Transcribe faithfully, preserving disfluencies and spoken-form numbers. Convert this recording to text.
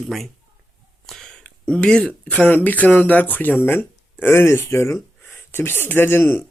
Unutmayın. Bir kanal, bir kanal daha kuracağım ben. Öyle istiyorum. Tabii sizlerden.